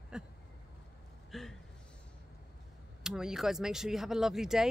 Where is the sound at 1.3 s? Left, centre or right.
Centre.